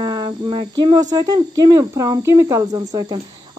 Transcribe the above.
کیٚمیو سۭتۍ، فرٛام کیٚمِکَلزَن سۭتۍ۔